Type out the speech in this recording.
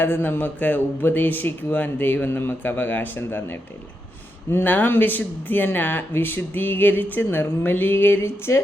അത് നമുക്ക് ഉപദേശിക്കുവാൻ ദൈവം നമുക്ക് അവകാശം തന്നിട്ടില്ല. നാം വിശുദ്ധീകരിച്ച് നിർമ്മലീകരിച്ച്.